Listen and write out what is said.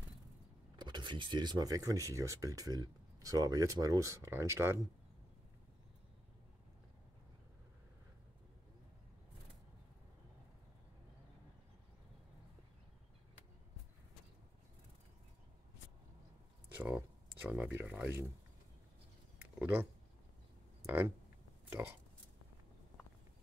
Ach, du fliegst jedes Mal weg, wenn ich dich aufs Bild will. So, aber jetzt mal los. Reinstarten. So, soll mal wieder reichen. Oder? Nein? Doch.